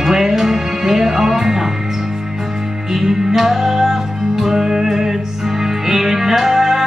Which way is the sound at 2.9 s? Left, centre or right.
Centre.